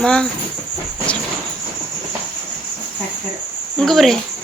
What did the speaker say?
அம்மா. சக்கரை. இங்கே பாரு.